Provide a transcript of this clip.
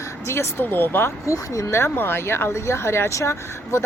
Діє столова, кухні немає, але є гаряча вода.